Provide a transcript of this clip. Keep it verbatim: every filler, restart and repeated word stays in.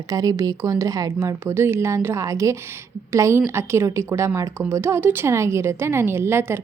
ತರಕಾರಿ ಬೇಕು ಅಂದರೆ ಆ್ಯಡ್ ಮಾಡ್ಬೋದು, ಇಲ್ಲಾಂದರೂ ಹಾಗೆ ಪ್ಲೈನ್ ಅಕ್ಕಿ ರೊಟ್ಟಿ ಕೂಡ ಮಾಡ್ಕೊಬೋದು, ಅದು ಚೆನ್ನಾಗಿರುತ್ತೆ. ನಾನು ಎಲ್ಲ ತರಕಾರಿ.